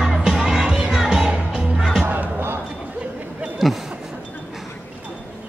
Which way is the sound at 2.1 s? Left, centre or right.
Right.